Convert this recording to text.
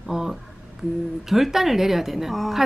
그 결단을 내려야 되는.